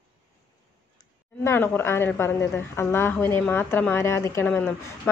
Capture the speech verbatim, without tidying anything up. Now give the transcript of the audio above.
എന്താണ് ഖുർആനിൽ പറഞ്ഞത്? അള്ളാഹുവിനെ മാത്രം ആരാധിക്കണമെന്നും.